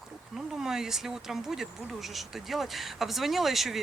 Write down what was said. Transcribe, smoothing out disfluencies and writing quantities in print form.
Круг. Ну, думаю, если утром будет, буду уже что-то делать. Обзвонила еще.